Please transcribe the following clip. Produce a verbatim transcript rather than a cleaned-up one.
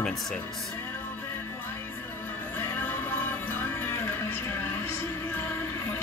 Performances. Close your eyes.